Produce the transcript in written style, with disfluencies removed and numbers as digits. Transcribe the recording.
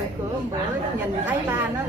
Cửa bữa nhìn thấy ba nó.